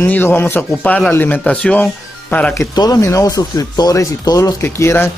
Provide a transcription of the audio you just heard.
Unidos vamos a ocupar la alimentación para que todos mis nuevos suscriptores y todos los que quieran.